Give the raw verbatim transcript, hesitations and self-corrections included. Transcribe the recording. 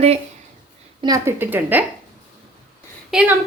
ഇതിനകത്ത് ഇട്ടിട്ടുണ്ട്. ഇനി നമുക്ക്.